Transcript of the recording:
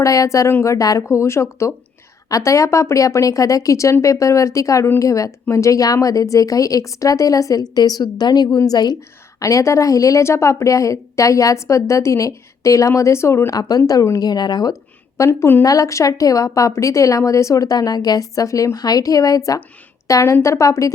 याचा रंग डार्क होऊ शकतो. आता या पापडी आपण एखाद्या किचन पेपरवरती काढून घेऊयात, म्हणजे यामध्ये जे काही एक्स्ट्रा तेल असेल ते सुद्धा निघून जाईल. आणि आता राहिलेल्या ज्या पापडी आहेत त्या याच पद्धतीने तेलामध्ये सोडून आपण तळून घेणार आहोत. पण पुन्हा लक्षात ठेवा, पापडी तेलामध्ये सोडताना गॅसचा फ्लेम हाय ठेवायचा. त्यानंतर पापडी